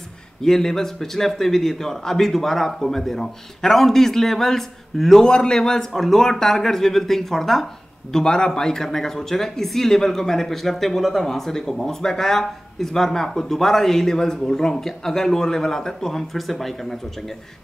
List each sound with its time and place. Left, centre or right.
0.4 s speech: centre
5.2 s speech: centre